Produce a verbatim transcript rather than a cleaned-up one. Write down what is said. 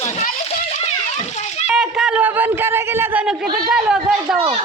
ए, कालवा बंद करा गेला गणू, किती कालवा करतो.